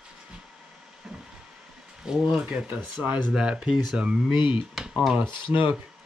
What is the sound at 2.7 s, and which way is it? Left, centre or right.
Speech, right.